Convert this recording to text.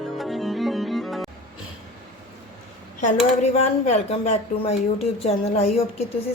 Hello everyone, welcome back to my YouTube channel. I hope کہ تسیں